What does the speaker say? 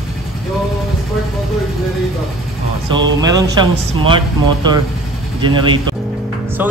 Yung smart motor generator. Oh, so meron siyang smart motor generator. So